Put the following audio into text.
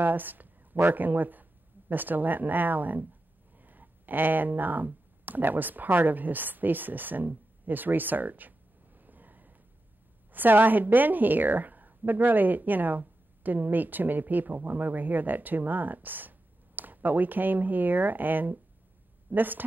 Trust, working with Mr. Linton Allen, and that was part of his thesis and his research. So I had been here, but really, you know, didn't meet too many people when we were here that 2 months. But we came here, and this